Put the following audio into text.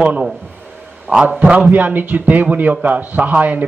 ఆ ద్రవ్యాన్ని ఇచ్చి దేవుని యొక్క సహాయాన్ని.